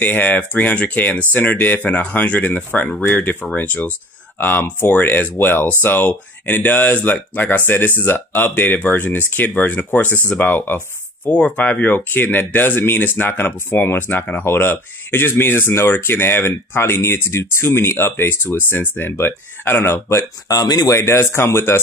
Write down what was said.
They have 300K in the center diff and 100 in the front and rear differentials for it as well. So, and it does, like I said, this is an updated version, this kit version. Of course, this is about a 4 or 5 year old kit, and that doesn't mean it's not going to perform when it's not going to hold up. It just means it's an older kit and they haven't probably needed to do too many updates to it since then. But I don't know. But anyway, it does come with a